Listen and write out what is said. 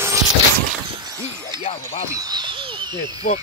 Y diablo, papi. Qué fuck.